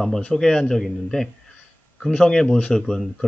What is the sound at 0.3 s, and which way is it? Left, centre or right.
Speech, centre.